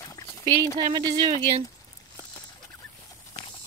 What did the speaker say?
It's feeding time at the zoo again.